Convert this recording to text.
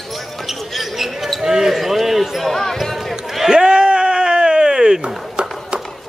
Eso, eso. ¡Bien!